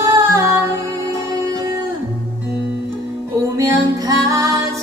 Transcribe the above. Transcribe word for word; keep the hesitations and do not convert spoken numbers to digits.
마음 오면.